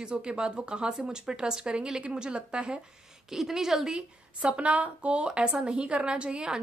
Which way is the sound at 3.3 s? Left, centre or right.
Centre.